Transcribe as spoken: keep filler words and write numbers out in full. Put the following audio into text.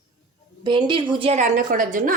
ভেন্ডির ভুজিয়া রান্না করার জন্য।